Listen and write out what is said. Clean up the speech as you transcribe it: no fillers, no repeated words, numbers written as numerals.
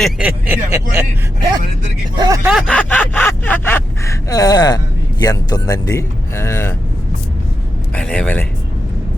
ఇది అనుకోని, అరే, మనిద్దరికి ఎంత ఉందండి. భలే భలే.